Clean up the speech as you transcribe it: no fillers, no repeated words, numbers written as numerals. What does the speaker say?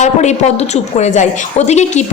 তারপরে পদ্ম চুপ করে যায়। ওদিকে।